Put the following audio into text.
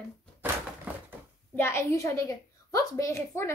Ja, en jullie zouden denken, wat, ben je geen Fortnite?